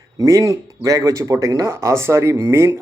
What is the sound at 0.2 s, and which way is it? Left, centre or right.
Speech, right.